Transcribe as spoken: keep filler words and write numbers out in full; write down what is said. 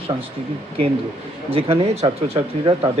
সাংস্কৃতিক কেন্দ্র, যেখানে ছাত্রছাত্রীরা তাদের।